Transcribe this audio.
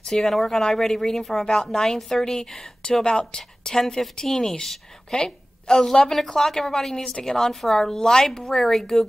So you're going to work on iReady Reading from about 9:30 to about 10:15-ish, okay? 11 o'clock, everybody needs to get on for our library Google.